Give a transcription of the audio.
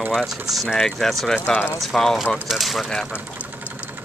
What? It's snagged. That's what I thought. It's foul hooked. That's what happened.